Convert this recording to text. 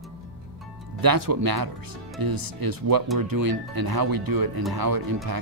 That's what matters, is what we're doing and how we do it and how it impacts.